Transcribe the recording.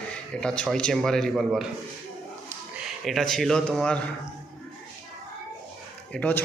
এটা 6 চেম্বারের রিভলভার। এটা ছিল তোমার, এটাও।